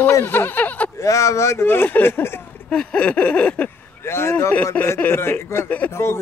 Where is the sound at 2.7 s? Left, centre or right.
Centre.